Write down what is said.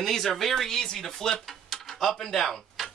And these are very easy to flip up and down.